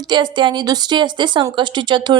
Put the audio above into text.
असते आणि दुसरी असते संकष्टी चतुर्थी.